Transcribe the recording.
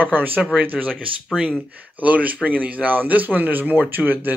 Rocker arms separate, there's like a spring, a loaded spring in these now. And this one, there's more to it than.